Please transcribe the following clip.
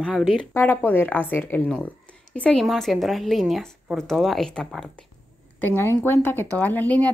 A abrir para poder hacer el nudo. Y seguimos haciendo las líneas por toda esta parte. Tengan en cuenta que todas las líneas